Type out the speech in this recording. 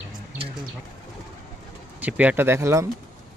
যে পেয়ারটা দেখালাম।